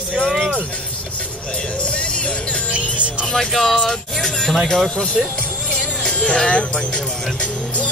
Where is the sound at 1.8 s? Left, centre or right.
Left.